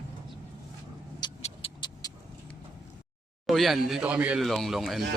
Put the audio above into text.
So yan, dito kami kay Longlong and